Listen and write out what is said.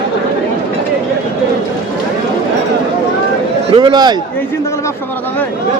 রুবেল ভাই, এই চিন্তা করলে ব্যবসা করা যাবে?